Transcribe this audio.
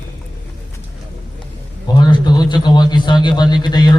ಬಹಳಷ್ಟು ರೋಚಕವಾಗಿ ಸಾಗಿ ಬರಲಿಕ್ಕಿದೆ. ಎರಡು.